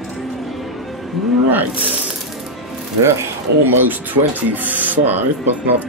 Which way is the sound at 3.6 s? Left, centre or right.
Right.